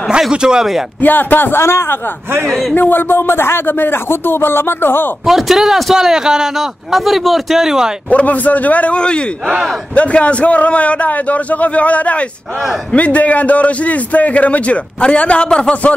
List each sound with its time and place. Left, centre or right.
0.3 s a man's voice: centre
1.0 s speech: left
2.4 s speech: centre
2.7 s speech: left
5.2 s a man's voice: centre
8.1 s a man's voice: left